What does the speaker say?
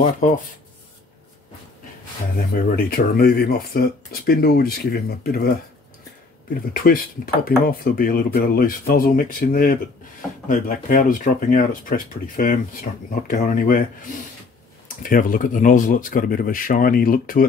Wipe off, and then we're ready to remove him off the spindle. Just give him a bit of a twist and pop him off. There'll be a little bit of loose nozzle mix in there, but no black powder's dropping out. It's pressed pretty firm. It's not going anywhere. If you have a look at the nozzle, it's got a bit of a shiny look to it.